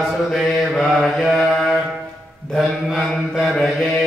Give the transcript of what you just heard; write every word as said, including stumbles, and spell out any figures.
वासुदेवाय धन्वन्तरये।